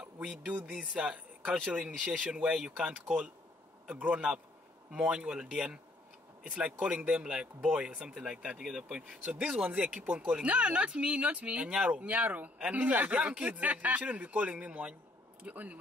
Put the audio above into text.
We do this cultural initiation where you can't call a grown-up Mony or Dien. It's like calling them like boy or something like that. You get the point? So these ones here keep on calling me No, not me, not me. And Nyaro. Nyaro. And these are young kids. You shouldn't be calling me Mony. You're only